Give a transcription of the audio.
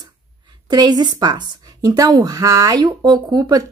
3 espaços. Então, o raio ocupa